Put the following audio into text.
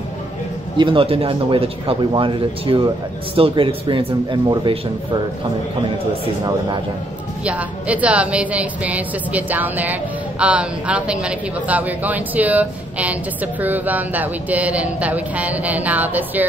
Even though it didn't end the way that you probably wanted it to, still a great experience and motivation for coming into this season, I would imagine. Yeah, it's an amazing experience just to get down there. I don't think many people thought we were going to, and just to prove them that we did and that we can. And now this year